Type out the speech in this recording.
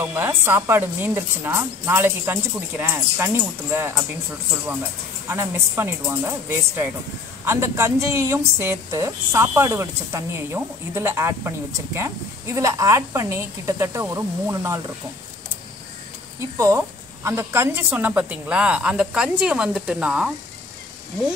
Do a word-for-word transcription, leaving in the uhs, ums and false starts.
அவங்க சாப்பாடு மீந்துருச்சுன்னா நாளைக்கு கஞ்சி குடிக்கிறேன், தண்ணி ஊற்றுங்க அப்படின்னு சொல்லிட்டு சொல்லுவாங்க. ஆனால் மிஸ் பண்ணிடுவாங்க, வேஸ்ட் ஆகிடும். அந்த கஞ்சியையும் சேர்த்து சாப்பாடு வடித்த தண்ணியையும் இதில் ஆட் பண்ணி வச்சுருக்கேன். இதில் ஆட் பண்ணி கிட்டத்தட்ட ஒரு மூணு நாள் இருக்கும். இப்போது அந்த கஞ்சி சொன்ன பார்த்தீங்களா, அந்த கஞ்சியை வந்துட்டு நான்